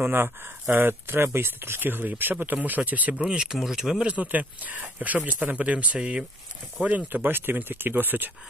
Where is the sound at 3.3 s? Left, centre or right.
Centre.